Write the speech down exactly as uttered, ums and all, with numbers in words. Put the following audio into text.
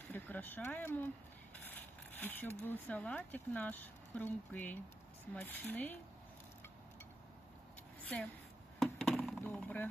Прикрашаємо. І щоб був салатик наш хрумкий, смачний. Все добре.